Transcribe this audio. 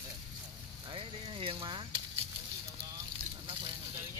Đấy, đi hiền mà. Nó quen rồi.